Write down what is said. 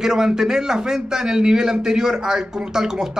Quiero mantener las ventas en el nivel anterior tal como estaba.